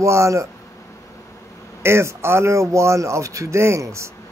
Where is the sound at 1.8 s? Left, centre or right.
Right.